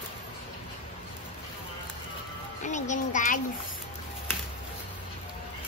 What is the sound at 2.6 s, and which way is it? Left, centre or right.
Music, left.